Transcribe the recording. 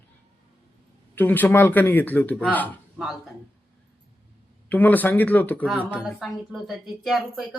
तुमच्या मालकाने घेतले होते हा. पैसे? मालकाने. तुम्हाला सांगितलं होतं का हा, मला घेताना? सांगितलं होतं. ते 4 रुपये.